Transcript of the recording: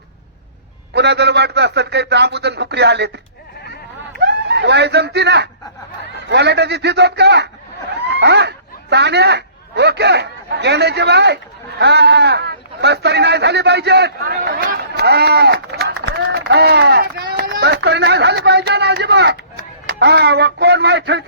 पुन्हा जर वाटत असतात काही जांबूजन भुकरी आलेत, वाय जमती ना वलाटाची तीच होत का? हा सान्या ओके घेण्याचे बाय. हा, बस्तरी नाही झाली पाहिजे. हा हा, बस्तरी नाही झाली पाहिजे ना अजिबात. हा, कोण वाईट.